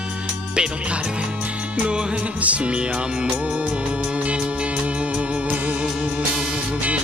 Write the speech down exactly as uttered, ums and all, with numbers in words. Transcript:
Pero tarde no es mi amor.